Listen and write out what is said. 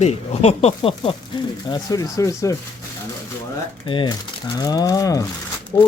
아, 술, 술, 술. 예. 아. 오.